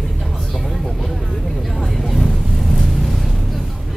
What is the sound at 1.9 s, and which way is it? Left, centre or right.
Vehicle, centre.